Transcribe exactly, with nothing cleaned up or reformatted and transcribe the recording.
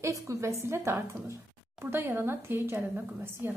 F qüvvəsi ilə dartılır. Burada yaranan T gərilmə qüvvəsi yaranır.